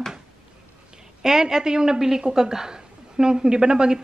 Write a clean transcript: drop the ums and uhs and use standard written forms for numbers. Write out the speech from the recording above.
And ito yung nabili ko nung, di ba nabanggit